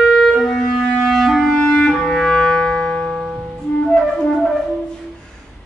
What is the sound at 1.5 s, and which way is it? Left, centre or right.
Clarinet, centre.